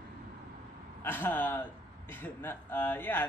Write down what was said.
No, yeah.